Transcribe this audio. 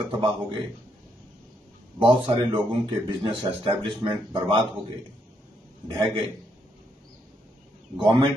तबाह हो गए, बहुत सारे लोगों के बिजनेस एस्टेब्लिशमेंट बर्बाद हो गए, ढह गए। गवर्नमेंट।